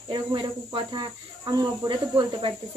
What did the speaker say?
এরকম এরকম কথা আম্মু আব্বুরা তো বলতে পারতেছে।